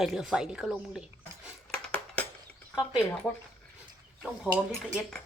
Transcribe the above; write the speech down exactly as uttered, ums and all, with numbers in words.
เหลือไฟนี่ก็ลงมึงเด็ก ก็เปลี่ยนเขาก็ ลงพร้อมที่จะเอ็ด